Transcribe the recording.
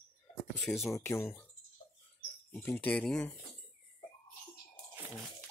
Eu fiz aqui um pinteirinho.